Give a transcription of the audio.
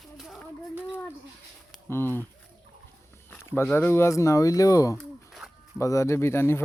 বাজারে ওয়াজ না অইলেও বাজারে বিরিয়ানি।